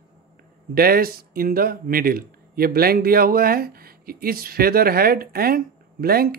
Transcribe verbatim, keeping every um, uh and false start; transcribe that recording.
dash in the middle. ये blank दिया हुआ है कि each feather had and blank.